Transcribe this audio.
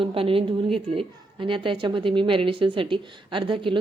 पाण्याने धुवून घेतले आणि आता याच्यामध्ये मी मॅरिनेशनसाठी अर्धा किलो.